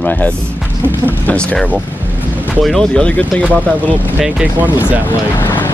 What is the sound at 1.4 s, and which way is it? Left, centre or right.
Speech, centre.